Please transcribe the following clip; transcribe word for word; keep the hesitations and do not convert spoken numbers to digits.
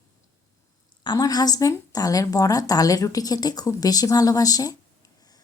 আমার হাজব্যান্ড তালের বড়া, তালের রুটি খেতে খুব বেশি ভালোবাসে।